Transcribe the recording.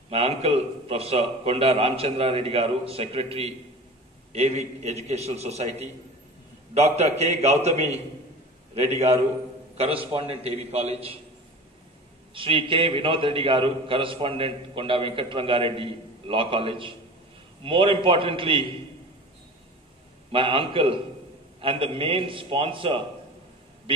My uncle, Professor Konda Ramchandra Reddy Garu, Secretary, AV Educational Society. Dr. K. Gautami Reddy Garu, Correspondent, AV College. Sri K. Vinod Reddy Garu, Correspondent, Konda Venkatrangareddy Law College. More importantly, my uncle and the main sponsor.